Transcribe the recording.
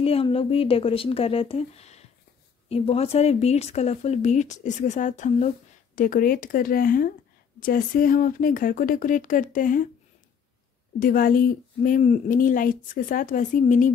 लिए हम लोग भी डेकोरेशन कर रहे थे। ये बहुत सारे beads, colourful beads इसके साथ हम लोग डेकोरेट कर रहे हैं। जैसे हम अपने घर को डेकोरेट करते हैं दिवाली में मिनी लाइट्स के साथ, वैसी मिनी।